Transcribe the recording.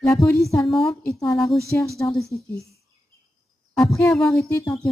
La police allemande étant à la recherche d'un de ses fils. Après avoir été